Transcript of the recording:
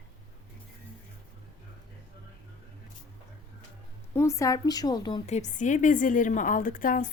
Un serpmiş olduğum tepsiye bezelerimi aldıktan